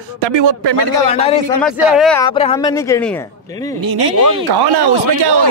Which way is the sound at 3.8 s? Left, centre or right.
Right.